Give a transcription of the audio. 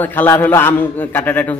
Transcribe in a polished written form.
খালার হলো আম কাটাটা একটু।